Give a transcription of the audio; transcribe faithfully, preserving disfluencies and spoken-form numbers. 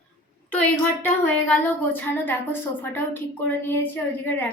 তো এই ঘরটা হয়ে গেল গোছানো। দেখো সোফাটাও ঠিক করে নিয়েছি, ওইদিকে।